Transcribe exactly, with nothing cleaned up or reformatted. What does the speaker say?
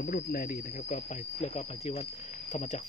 บุรุษในอดีตนะครับ ก็ไปแล้วก็ไปที่วัดธรรมจักร